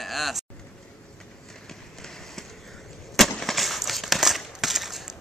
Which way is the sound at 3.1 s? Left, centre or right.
Centre.